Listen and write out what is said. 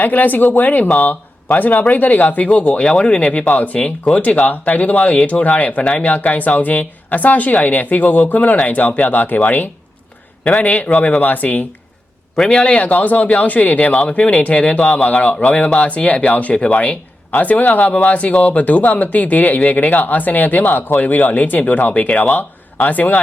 အယ်ကလာစီကိုပွဲတွေမှာဘာစီလိုနာပရိသတ်တွေကဖီဂိုကိုအရာဝတ္ထုတွေနဲ့ပစ်ပေါက်ခြင်းဂိုးတစ်ကတိုက်တိုးသမားလို့ရေးထိုးထားတဲ့ဗနိုင်းများကင်ဆောင်ခြင်းအစရှိတာတွေနဲ့ဖီဂိုကိုခွင့်မလွှတ်နိုင်ကြောင်းပြသခဲ့ပါတယ်။နံပါတ်2 Robin Van Persie။ ပရီးမီးယားလိဂ်ရဲ့အကောင်းဆုံးအပြောင်းရွှေ့တွေထဲမှာမဖြစ်မနေထည့်သွင်းသွားမှာကတော့ Robin Van Persie ရဲ့အပြောင်းရွှေ့ဖြစ်ပါတယ်။အာဆင်ဝင်းကဗန်ပါစီကိုဘယ်သူမှမသိသေးတဲ့အရွယ်ကလေးကအာဆင်နယ်အသင်းမှာခေါ်ယူပြီးတော့လေ့ကျင့်ပျိုးထောင်ပေးခဲ့တာပါ။အာဆင်ဝင်းက